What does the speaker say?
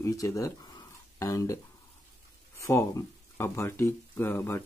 Each other and form a vertical.